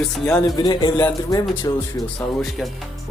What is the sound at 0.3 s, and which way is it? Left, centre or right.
Speech, centre.